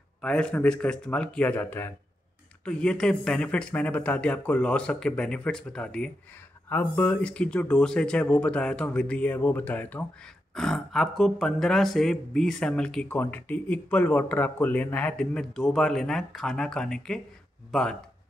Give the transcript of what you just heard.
Piles में भी इसका इस्तेमाल किया जाता है। तो ये थे बेनिफिट्स, मैंने बता दिया आपको लौह के बेनिफिट्स बता दिए। अब इसकी जो डोसेज है वो बताया था, विधि है वो बताया था। आपको 15 से 20 ml की quantity equal water आपको लेना है, दिन में 2 बार लेना है खाना खाने के बाद।